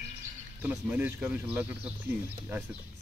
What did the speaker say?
تنس مینیج کَرٕنۍ چھِ لۄکٕٹ کَتھ کِہیٖنۍ۔ یہِ آسہِ۔